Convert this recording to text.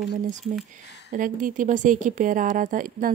वो मैंने इसमें रख दी थी। बस एक ही पेयर आ रहा था, इतना।